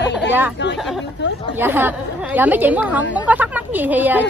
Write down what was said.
Dạ. Dạ. Dạ mấy chị muốn có thắc mắc gì thì.